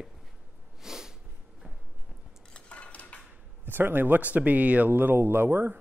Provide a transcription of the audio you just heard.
It certainly looks to be a little lower.